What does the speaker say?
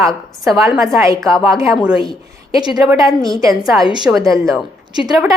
सवाल माझा ऐका, वाघ्या मुरळी या चित्रपटांनी त्यांचं आयुष्य बदललं. चित्रपटात.